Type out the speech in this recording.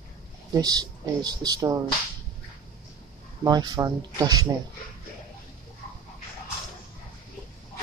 This is the story. My Friend Gashmeer.